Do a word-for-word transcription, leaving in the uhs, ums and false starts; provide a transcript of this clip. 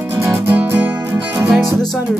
Thanks to the sun.